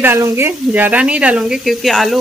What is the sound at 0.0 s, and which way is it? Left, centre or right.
Speech, right.